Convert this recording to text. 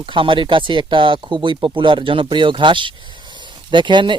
খামারের কাছে একটা খুবই পপুলার জনপ্রিয় ঘাস। দেখেন।